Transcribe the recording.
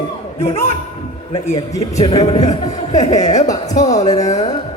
อยู่นู่น ละเอียดยิบใช่ไหมวันนี้ แหมบะช่อเลยนะ